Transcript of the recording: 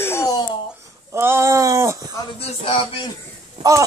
Oh. Oh. How did this happen? Oh.